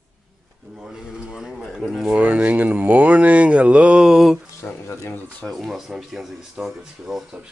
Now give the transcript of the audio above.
Good morning in the morning, my Good morning in the morning, hello. Standen gerade eben so zwei Omas und habe ich die ganze Zeit gestalkt, als ich geraucht habe. Ich